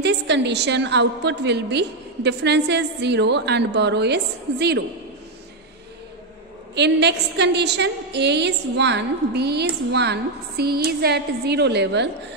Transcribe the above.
This condition, output will be difference is 0 and borrow is 0. In next condition, A is 1, B is 1, C is at 0 level.